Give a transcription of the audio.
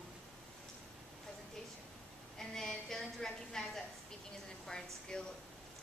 Presentation. And then failing to recognize that speaking is an acquired skill.